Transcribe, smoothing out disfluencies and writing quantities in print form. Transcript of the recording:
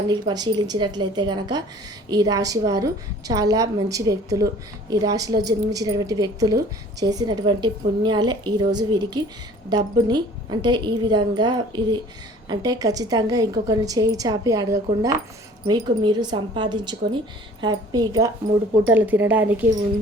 పరిశీలించినట్లయితే కనుక ఈ రాశి వారు చాలా మంచి వ్యక్తులు. ఈ రాశిలో జన్మించినటువంటి వ్యక్తులు చేసినటువంటి పుణ్యాలే ఈరోజు వీరికి డబ్బుని అంటే ఈ విధంగా ఇది అంటే ఖచ్చితంగా ఇంకొకరిని చేయి చాపి అడగకుండా మీకు మీరు సంపాదించుకొని హ్యాపీగా మూడు పూటలు తినడానికి.